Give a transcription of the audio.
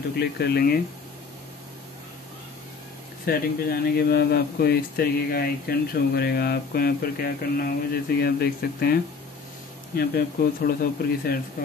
तो क्लिक कर लेंगे। सेटिंग पे जाने के बाद आपको इस तरीके का आइकन शो करेगा। आपको यहाँ पर क्या करना होगा, जैसे कि आप देख सकते हैं यहाँ पे आपको थोड़ा सा ऊपर की साइड।